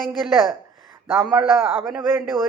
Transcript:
എങ്കിൽ നമ്മൾ അവന് വേണ്ടി.